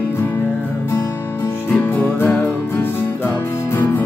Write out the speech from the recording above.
Now. She pulled out the stops.